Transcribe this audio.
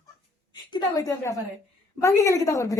কিতা কইতে ব্যাপারে ভাঙি গেলে কিতা করবে?